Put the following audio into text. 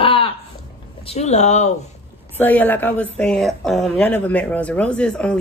Chulo. So yeah, like I was saying, y'all never met Rosie. Rosie is only